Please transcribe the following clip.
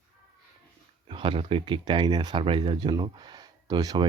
হঠাৎ করে কেকটা আইনে সারপ্রাইজ দেওয়ার জন্য। তো সবাই।